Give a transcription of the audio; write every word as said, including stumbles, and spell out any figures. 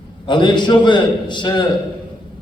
Але якщо ви ще